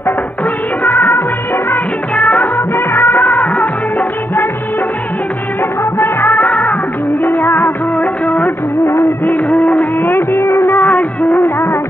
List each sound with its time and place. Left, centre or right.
0.8 s music of bollywood: left
2.3 s music of bollywood: left
5.6 s music of bollywood: left
6.6 s music: left
7.4 s music of bollywood: left
8.0 s music of bollywood: left
8.8 s music of bollywood: left
10.4 s music of bollywood: left